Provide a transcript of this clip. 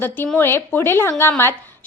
मदतीमुळे पुढील हंगामात.